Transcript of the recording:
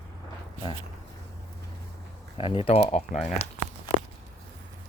อันนี้ต้องเอาออกหน่อยนะ